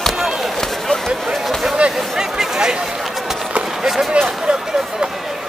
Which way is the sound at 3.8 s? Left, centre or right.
Centre.